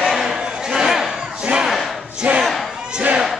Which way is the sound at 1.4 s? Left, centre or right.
Right.